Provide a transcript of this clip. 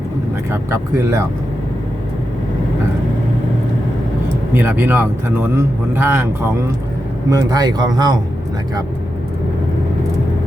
นะครับ กลับคืนแล้ว นี่แหละพี่น้องถนนหนทางของเมืองไทยของเฮานะครับ